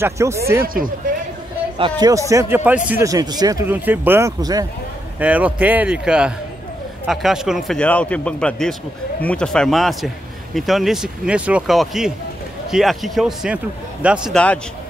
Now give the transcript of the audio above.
Aqui é o centro. Aqui é o centro de Aparecida, gente. O centro onde tem bancos, né? Lotérica, a Caixa Econômica Federal, tem Banco Bradesco, muitas farmácias. Então, nesse local aqui, que é o centro da cidade.